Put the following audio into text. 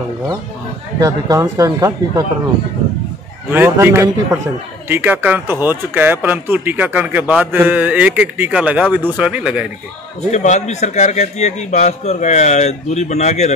कि अधिकांश का इनका टीकाकरण हो चुका है, 90%। टीकाकरण तो हो चुका है, परंतु टीकाकरण के बाद एक एक टीका लगा, अभी दूसरा नहीं लगा इनके। उसके बाद भी सरकार कहती है कि मास्क और दूरी बना के।